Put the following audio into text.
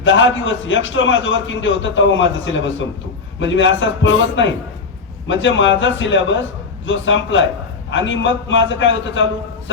10 दिवस एक्स्ट्रा माझं working day होतं, तेव्हा माझा सिलेबस संपतो. म्हणजे मी असाच पळवत नाही. म्हणजे माझा सिलेबस जो संपलाय आणि मग माझं काय होतं चालू.